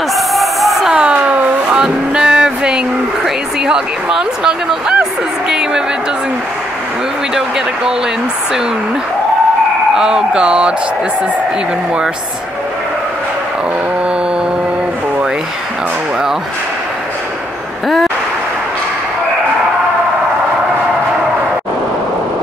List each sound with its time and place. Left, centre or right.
0.1 s a sound: centre
0.8 s vehicle: centre
3.6 s speech: centre
9.9 s speech: centre
17.8 s speech: centre